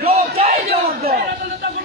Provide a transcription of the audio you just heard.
জবাব চাই, জবাব দাও।